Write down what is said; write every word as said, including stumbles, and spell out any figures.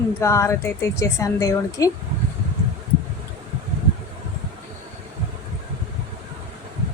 ఇంకా హారతి అయితే ఇచ్చేసాను దేవుడికి.